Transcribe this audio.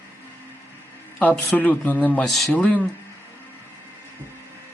Абсолютно нема щілин.